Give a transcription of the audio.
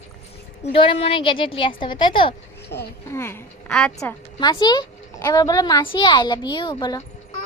ডোরেমনের gadget নিয়ে আসতে হবে, তাই তো? হ্যাঁ। আচ্ছা মাসি, এবার বলো মাসি I love you বলো।